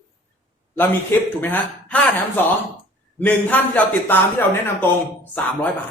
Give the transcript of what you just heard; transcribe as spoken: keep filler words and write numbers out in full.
เรามีคลิปถูกไหมฮะห้าแถมสองหนึ่งท่านที่เราติดตามที่เราแนะนำตรง สามร้อย บาท